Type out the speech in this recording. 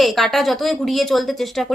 কাঁটা যতই ঘুরিয়ে চলতে চেষ্টা।